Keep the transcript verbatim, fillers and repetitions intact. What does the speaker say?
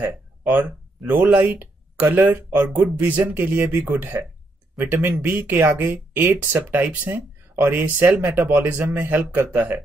है और लो light, colour और गुड विजन के लिए भी गुड है। विटामिन बी के आगे एट सबटाइप्स हैं और ये सेल मेटाबॉलिज्म में हेल्प करता है।